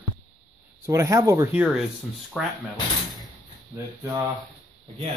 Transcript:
So what I have over here is some scrap metal that, again,